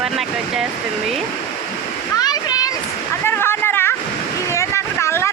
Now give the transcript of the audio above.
నాకు వచ్చేస్తుంది. Hi friends, అందరు బాగున్నారా? ఇది ఏంటంటే.